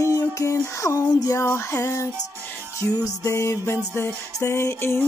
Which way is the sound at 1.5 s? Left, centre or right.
Left.